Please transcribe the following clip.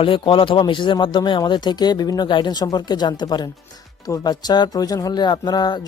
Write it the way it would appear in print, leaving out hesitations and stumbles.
Call অথবা মেসেজের মাধ্যমে আমাদের থেকে বিভিন্ন গাইডেন্স সম্পর্কে জানতে পারেন। তো বাচ্চার প্রয়োজন হলে আপনারা।